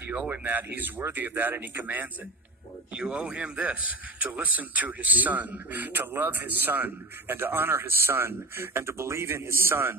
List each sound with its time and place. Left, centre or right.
0.3 s a man's voice: right
2.9 s a man's voice: centre; by 9.9 s right